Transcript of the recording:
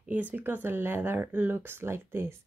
It's because the leather looks like this.